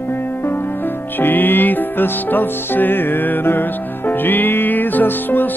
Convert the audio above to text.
Chiefest of sinners, Jesus will.